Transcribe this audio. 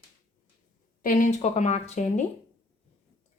10 ఇంచ్కి ఒక మార్క్ చేయండి.